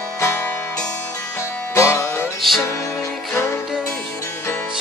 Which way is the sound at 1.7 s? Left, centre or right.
Left.